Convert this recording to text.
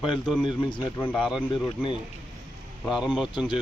రూపాయలతో నిర్మించినటువంటి ఆర్అండ్బి రోడ్ని ప్రారంభోత్సవం.